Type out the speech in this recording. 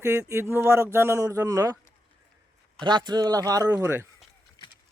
ঈদ মুবারক জানানোর জন্য রাত্রেবেলা পাহাড়ের উপরে।